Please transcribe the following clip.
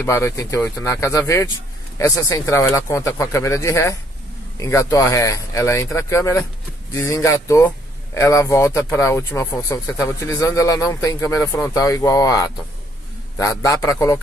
Bar 88 na Casa Verde. Essa central ela conta com a câmera de ré. Engatou a ré, ela entra a câmera. Desengatou, ela volta para a última função que você estava utilizando. Ela não tem câmera frontal igual ao Atom. Tá? Dá para colocar.